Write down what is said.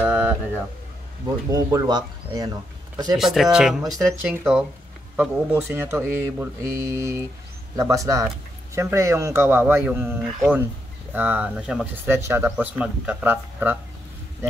Ano siya, bumubulwak, ayan o. Kasi pag mag-stretching to, pag uubusin niya to, ilabas lahat. Siyempre yung kawawa, yung cone, ano siya, magsi-stretch siya tapos magka-crack crack.